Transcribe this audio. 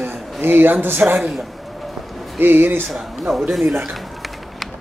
ይሄ የአንተ ስራ አይደለም፣ ይሄ የኔ ስራ ነው እና ወደ እኔ ላከው።